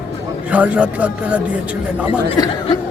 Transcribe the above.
7.5 লাখ টাকা দিয়েছিলেন আমাকে।